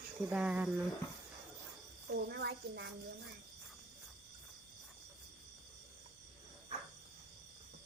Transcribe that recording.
ที่บ้านเนาะ โอ้ไม่ว่ากินน้ำเยอะมาก